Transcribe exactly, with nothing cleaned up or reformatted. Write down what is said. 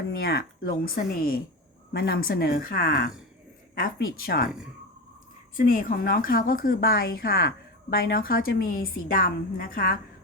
เนี่ยหลงเสน่ห์มานำเสนอค่ะ Ethnic Shot เสน่ห์ของน้องเขาก็คือใบค่ะ ใบน้องเขาจะมีสีดำนะคะ